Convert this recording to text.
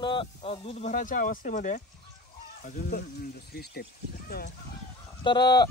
दूध भराच्या अवस्थेमध्ये आहे. अजून दुसरी स्टेप. तर.